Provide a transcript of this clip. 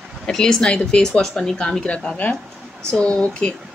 At least நான் இது face wash பண்ணி காமிக்கிறக்காக. So okay.